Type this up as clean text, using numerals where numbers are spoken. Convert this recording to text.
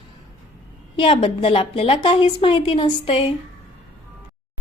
याबद्दल आपल्याला काहीच माहिती नसते.